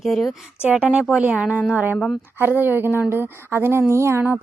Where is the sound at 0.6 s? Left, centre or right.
Centre.